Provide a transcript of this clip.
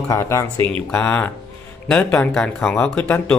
ၶႃႈတင်းသဵင်ႈယူႇၶႃႈ။ ၼႂ်းတွၼ်ႈၵၢၼ်ၶၢဝ်ႇငၢဝ်းၶိုၵ်ႉတွၼ်းတူဝ်ႈ